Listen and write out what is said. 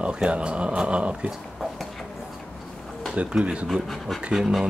Okay. The grip is good. Okay, no.